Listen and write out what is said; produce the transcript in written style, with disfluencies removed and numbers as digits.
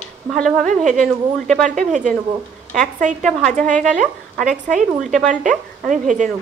ভালোভাবে ভেজে নেবো, উল্টে পাল্টে ভেজে নেবো। এক সাইডটা ভাজা হয়ে গেলে আরেক সাইড উল্টে পাল্টে আমি ভেজে নেব।